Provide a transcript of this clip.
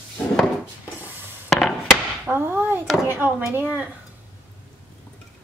โอ้ยจะแงะออกไหมเนี่ย